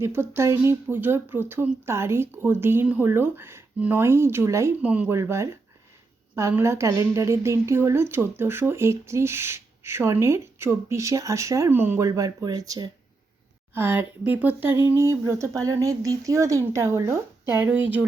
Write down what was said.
বিপত্তারিণী পুজোর প্রথম তারিখ ও দিন হলো 9 জুলাই মঙ্গলবার। বাংলা ক্যালেন্ডারের দিনটি হলো 1431 সনের 24শে আষাঢ় মঙ্গলবার পড়েছে। আর বিপত্তারিণী ব্রত পালনের দ্বিতীয় দিনটা হলো 13ই জুলাই।